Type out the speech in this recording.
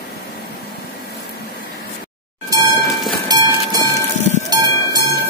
(no speech)